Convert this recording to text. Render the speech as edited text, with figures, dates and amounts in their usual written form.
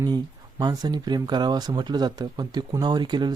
आणि माणसांनी प्रेम करावं असं म्हटलं जातं, पण ते कुणावरही केलेलं.